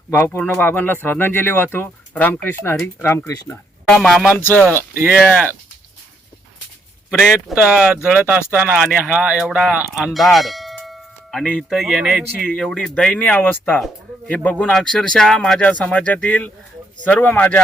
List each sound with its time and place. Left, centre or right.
0.1 s speech: centre
3.8 s speech: centre
7.1 s speech: centre